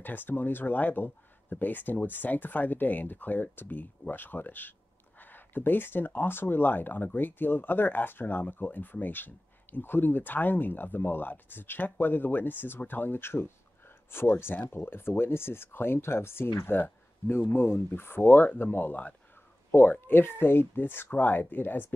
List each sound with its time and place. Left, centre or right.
0.0 s speech: left